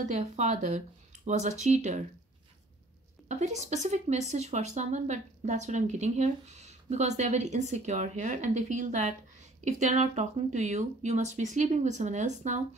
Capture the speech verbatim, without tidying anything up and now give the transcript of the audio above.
Their father was a cheater. A very specific message for someone, but that's what I'm getting here, because they're very insecure here and they feel that if they're not talking to you, you must be sleeping with someone else now.